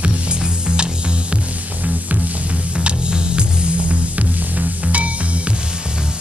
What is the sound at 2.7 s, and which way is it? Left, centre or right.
Music, right.